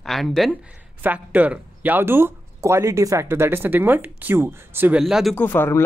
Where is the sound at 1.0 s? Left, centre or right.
Right.